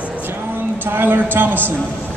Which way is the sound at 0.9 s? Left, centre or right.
Right.